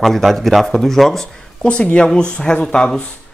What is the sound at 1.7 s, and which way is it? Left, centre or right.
Speech, left.